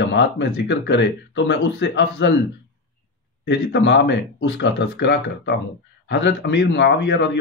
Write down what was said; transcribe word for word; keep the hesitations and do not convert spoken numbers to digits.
जमात में जिक्र करे तो मैं उससे अफजल इज्तिमा में उसका तज़किरा करता हूँ। हज़रत अमीर मुआविया रज़ी।